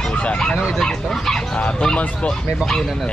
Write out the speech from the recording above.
Po siya. Anong edad ito? 2 months po. May bakuna na.